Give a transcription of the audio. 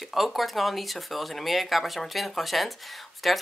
Ook korting al, niet zoveel als in Amerika, maar zeg maar 20% of